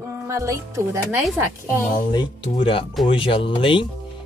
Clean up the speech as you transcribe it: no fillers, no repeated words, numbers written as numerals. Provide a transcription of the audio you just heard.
Uma leitura, né, Isaac? Uma leitura. Hoje, além